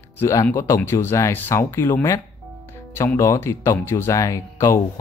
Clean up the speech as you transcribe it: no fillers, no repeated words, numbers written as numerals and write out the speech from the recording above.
Dự án có tổng chiều dài 6 km, trong đó thì tổng chiều dài cầu.